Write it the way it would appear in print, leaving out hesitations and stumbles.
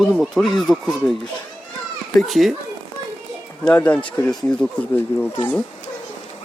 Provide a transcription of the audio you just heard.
Bunun motoru 109 beygir. Peki nereden çıkarıyorsun 109 beygir olduğunu?